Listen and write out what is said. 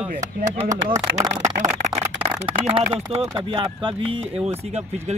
तो जी हाँ दोस्तों, कभी आपका भी AOC का फिजिकल।